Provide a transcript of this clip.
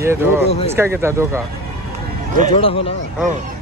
ये दो, इसका कितना? दो का? वो जोड़ा हो ना। हाँ।